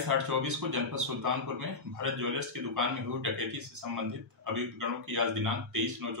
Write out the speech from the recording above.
8/24 को जनपद सुल्तानपुर में भरत ज्वेलर्स की दुकान में हुई डकैती से संबंधित अभियुक्तगणों की आज दिनांक 23/9/24।